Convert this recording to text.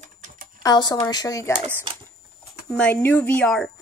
I also want to show you guys my new VR.